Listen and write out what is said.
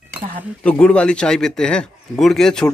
तो गुड़ वाली चाय पीते हैं, गुड़ के छोटे।